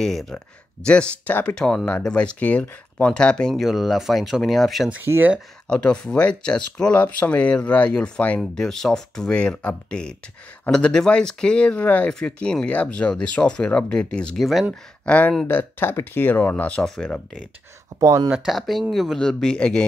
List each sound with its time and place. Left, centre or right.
0.0 s speech: centre
0.8 s speech: centre
5.0 s speech: right
5.7 s speech: centre
8.4 s speech: centre
14.4 s speech: centre
14.7 s speech: centre
15.4 s speech: left
18.0 s speech: right
18.3 s speech: centre